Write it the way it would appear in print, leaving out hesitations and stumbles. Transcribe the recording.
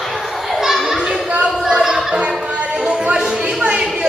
Никого не поймали. Ну пошли, мои.